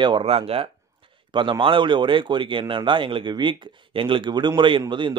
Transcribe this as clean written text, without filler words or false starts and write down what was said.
வர்றாங்க. இப்போ அந்த மாணவர்களுடைய ஒரே கோரிக்கை என்னன்னா, எங்களுக்கு விடுமுறை என்பது இந்த.